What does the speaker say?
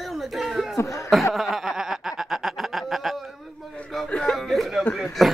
Give it up.